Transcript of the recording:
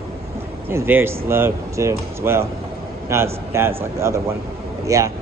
It's very slow too, as well. Not as bad as like the other one. But yeah.